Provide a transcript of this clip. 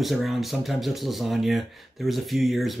Around. Sometimes it's lasagna. There was a few years.